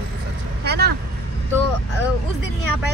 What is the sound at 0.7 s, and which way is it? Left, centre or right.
Speech, right.